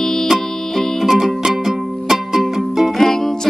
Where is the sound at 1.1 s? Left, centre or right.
Centre.